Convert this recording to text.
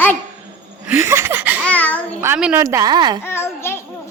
ಮಾಮಿ ನೋಡ್ದಾ?